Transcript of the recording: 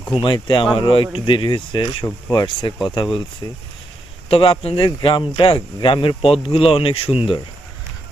ঘুমাইতে আমারও একটু দেরি হয়েছে, সভ্য আসছে, কথা বলছি। তবে আপনাদের গ্রামের পথগুলো অনেক সুন্দর।